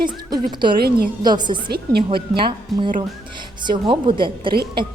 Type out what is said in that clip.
У вікторині до Всесвітнього дня миру. Всього буде три етапи.